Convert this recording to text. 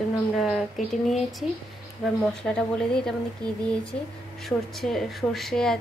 জন্য আমরা কেটে নিয়েছি। এবার মশলাটা বলে দিই, এটার মধ্যে কী দিয়েছি। সর্ষে।